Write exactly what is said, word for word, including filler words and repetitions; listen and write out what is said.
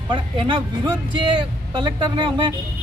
પણ એના વિરુદ્ધ જે કલેક્ટરને અમે.